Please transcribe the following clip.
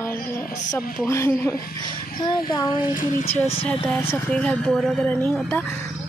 और सब बोर। हाँ, गाँव में ही रिचुअल्स रहता है, सबके घर बोर वगैरह नहीं होता।